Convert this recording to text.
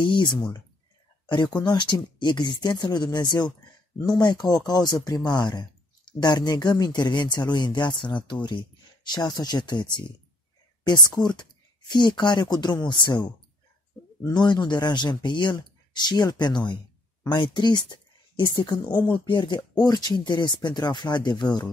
Teismul. Recunoaștem existența lui Dumnezeu numai ca o cauză primară, dar negăm intervenția lui în viața naturii și a societății. Pe scurt, fiecare cu drumul său. Noi nu deranjăm pe el și el pe noi. Mai trist este când omul pierde orice interes pentru a afla adevărul.